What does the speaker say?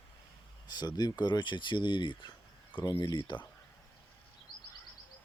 Садив, короче, цілий рік, кроме літа.